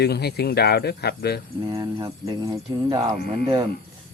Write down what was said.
ดึงให้ถึงดาวเด้อครับเด้อ แม่นครับ ดึงให้ถึงดาวเหมือนเดิม